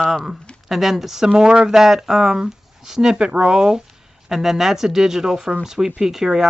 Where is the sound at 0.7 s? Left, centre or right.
Centre.